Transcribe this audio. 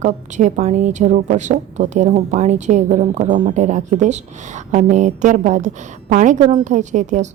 Cup છે પાણીની જરૂર પડશે. તો અત્યારે હું પાણી છે એ ગરમ કરવા માટે રાખી દઈશ અને ત્યારબાદ પાણી ગરમ થાય છે ત્યાં.